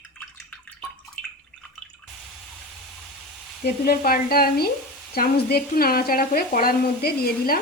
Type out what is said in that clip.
তেঁতুলের পালটা আমি চামচ দিয়ে একটু নাড়াচাড়া করে কড়ার মধ্যে দিয়ে দিলাম।